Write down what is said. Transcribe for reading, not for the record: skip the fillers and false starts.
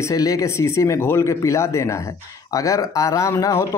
इसे लेके शीशी में घोल के पिला देना है। अगर आराम ना हो तो।